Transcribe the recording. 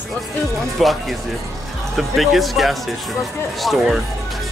Let's do one. Buc-ee's, dude. The biggest gas station store.